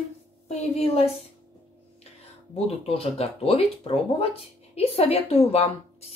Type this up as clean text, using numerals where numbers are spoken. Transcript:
Появилась. Буду тоже готовить, пробовать и советую вам.